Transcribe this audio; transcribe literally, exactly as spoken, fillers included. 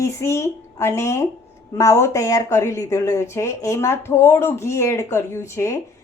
પીસી અને માવો તૈયાર કરી લીધેલો છે. એમાં થોડું ઘી એડ કર્યું છે.